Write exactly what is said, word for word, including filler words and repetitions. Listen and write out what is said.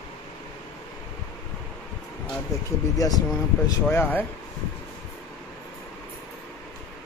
और देखिए विद्याश्री वहाँ पे सोया है।